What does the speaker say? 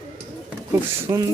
খুব সুন্দর।